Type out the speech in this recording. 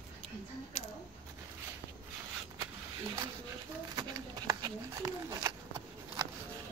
괜찮을까요? 이번에도 또 기다리다 지치면 힘든.